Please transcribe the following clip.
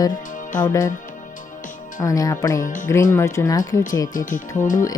Powder અને આપણે green મરચું નાખ્યું છે, તેથી થોડું.